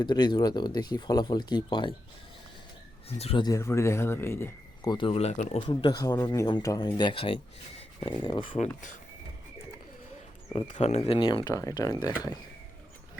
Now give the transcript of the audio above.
ভিতরেই জোড়া দেবো, দেখি ফলাফল কি পাই। জোড়া দেওয়ার পরে দেখা যাবে। এই যে কবুতরগুলো এখন ওষুধটা খাওয়ানোর নিয়মটা আমি দেখাই। এই যে ওষুধ খাওয়ানোর যে নিয়মটা, এটা আমি দেখাই।